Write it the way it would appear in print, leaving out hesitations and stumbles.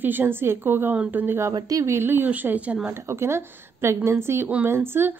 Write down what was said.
Deficiency ఎక్కువగా ఉంటుంది కాబట్టి వీళ్ళు యూజ్ చేయొచ్చు అనమాట. ఓకేనా? Pregnancy womens.